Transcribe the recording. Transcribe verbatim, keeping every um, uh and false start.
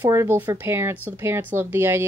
Affordable for parents, so the parents love the idea.